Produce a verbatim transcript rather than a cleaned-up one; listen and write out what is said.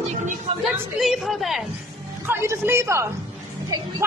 Can you calm down? Just leave her then. Can't you just leave her? Okay, can we